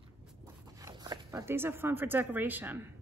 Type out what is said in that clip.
But these are fun for decoration.